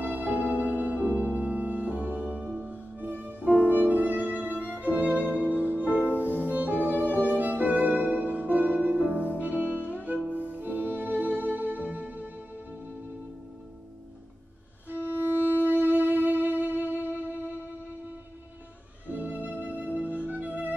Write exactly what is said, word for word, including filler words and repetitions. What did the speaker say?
(no speech)